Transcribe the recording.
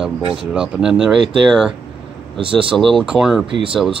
Haven't bolted it up. And then right there was just a little corner piece that was